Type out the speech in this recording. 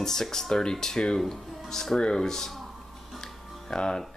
632 screws.